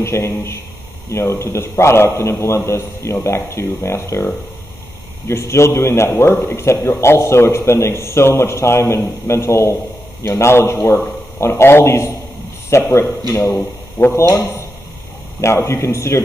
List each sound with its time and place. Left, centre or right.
0.0 s a man's voice: left
5.3 s a man's voice: left
13.6 s speech: left
15.4 s a man's voice: left